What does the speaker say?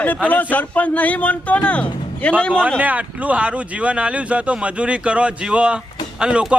અને પેલો સરપંચ નહીં માનતો ને, એ નહીં માને. ભગવાનને આટલું સારું જીવન આલ્યું છે તો મજૂરી કરો, જીવો અને લોકો.